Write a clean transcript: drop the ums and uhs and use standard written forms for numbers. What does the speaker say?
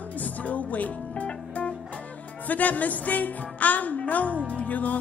I'm still waiting for that mistake I know you're gonna.